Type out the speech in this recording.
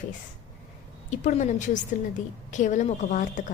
Face. ఇప్పుడు మనం చూస్తున్నది కేవలం ఒక వార్త కాదు.